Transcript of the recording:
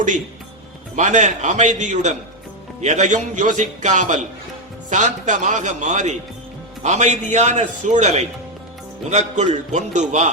மன அமைதியுடன் எதையும் யோசிக்காமல் சாந்தமாக மாறி அமைதியான சூழலை உனக்குள் கொண்டு வா.